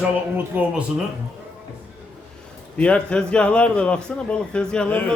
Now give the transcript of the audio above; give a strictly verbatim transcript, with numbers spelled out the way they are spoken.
İnşallah umutlu olmasını. Diğer tezgahlar da baksana, balık tezgahlarında. Evet.